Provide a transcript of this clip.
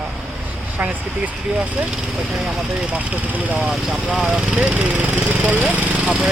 সাংস্কৃতিক স্টুডিও আছে, ওইখানে আমাদের এই ভাস্কর্যগুলো দেওয়া আছে। আপনারা আসলে এই ভিজিট করলে আপনারা।